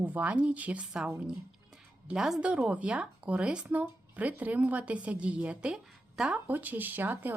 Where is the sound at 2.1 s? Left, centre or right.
Centre.